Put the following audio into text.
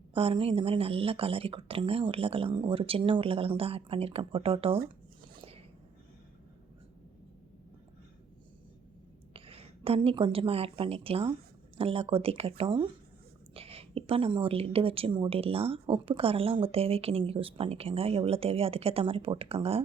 பாருங்கள், இந்த மாதிரி நல்லா கலரி கொடுத்துருங்க. உருளைக்கிழங்கு ஒரு சின்ன உருளைக்கிழங்கு தான் ஆட் பண்ணியிருக்கேன். பொட்டோட்டோ தண்ணி கொஞ்சமாக ஆட் பண்ணிக்கலாம். நல்லா கொதிக்கட்டும். இப்போ நம்ம ஒரு லிட்டு வச்சு மூடிடலாம். உப்பு காரம்லாம் உங்கள் தேவைக்கு நீங்கள் யூஸ் பண்ணிக்கோங்க. எவ்வளோ தேவையோ அதுக்கேற்ற மாதிரி போட்டுக்கோங்க.